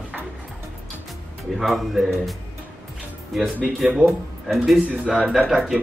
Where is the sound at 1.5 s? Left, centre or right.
Centre.